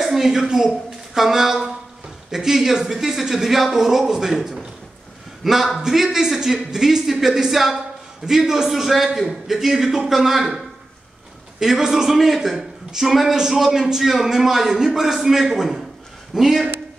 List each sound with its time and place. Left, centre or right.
0.0 s a woman's voice: centre
11.6 s a man's voice: centre